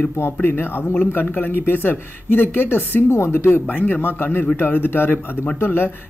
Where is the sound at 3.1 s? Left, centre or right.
Left.